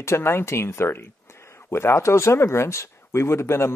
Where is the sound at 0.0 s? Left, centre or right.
Left.